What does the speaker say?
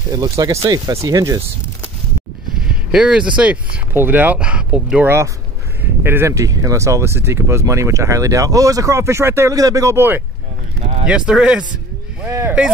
It looks like a safe. I see hinges. Here is the safe. Pulled it out, pulled the door off. It is empty, unless all this is decomposed money, which I highly doubt. Oh, there's a crawfish right there. Look at that big old boy. No, there's not. Yes, there is. Where? He's